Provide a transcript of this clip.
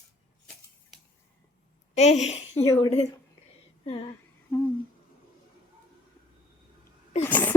ए, एवढं हा. हम्म.